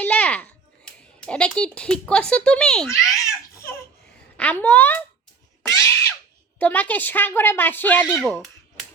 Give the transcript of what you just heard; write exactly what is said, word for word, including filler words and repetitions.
এটা কি ঠিক করছো তুমি? আম্মু তোমাকে সাগরে ভাসিয়া দিব।